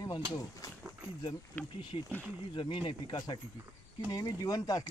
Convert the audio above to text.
मी म्हणतो की तुमची शेतीची जी जमीन आहे पिकासाठीची, ती नेहमी जिवंत असली.